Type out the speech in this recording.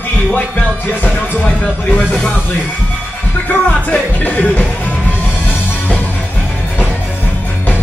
White belt, yes, I know it's a white belt, but he wears it proudly. The Karate Kid.